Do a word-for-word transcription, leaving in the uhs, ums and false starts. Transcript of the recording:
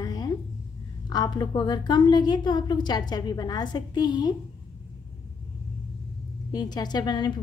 है। आप लोग को अगर कम लगे तो आप लोग चार चार भी बना सकते हैं, लेकिन चार चार बनाने पे।